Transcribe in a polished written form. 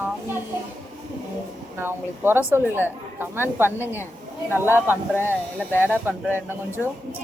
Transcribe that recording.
நான் உங்களுக்கு குறை சொல்லலை, கமெண்ட் பண்ணுங்க, நல்லா பண்ணுறேன் இல்லை பேடாக பண்ணுறேன், இன்னும் கொஞ்சம்.